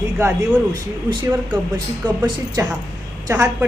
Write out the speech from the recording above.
गादीवर उशी, उशीवर कपबशी, कपबशी चहा, चहात.